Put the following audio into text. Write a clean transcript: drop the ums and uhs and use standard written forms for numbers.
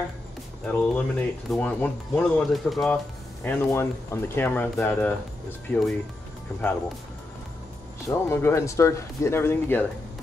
That'll eliminate the one of the ones I took off and the one on the camera that is PoE compatible. So I'm gonna go ahead and start getting everything together.